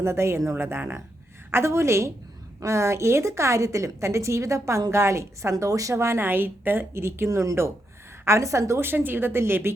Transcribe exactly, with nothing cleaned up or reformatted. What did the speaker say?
എന്നുള്ളതാണ്. അതുപോലെ ഏത് കാര്യത്തിലും തന്റെ ജീവിത പങ്കാളി സന്തോഷവാനായിട്ട് ഇരിക്കുന്നുണ്ടോ, അവന് സന്തോഷം ജീവിതത്തിൽ ലഭി.